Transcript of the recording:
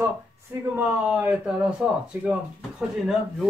시그마에 따라서 지금 커지는 요.